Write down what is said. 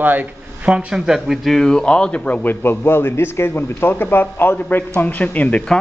Like functions that we do algebra with. But well, in this case, when we talk about algebraic function in the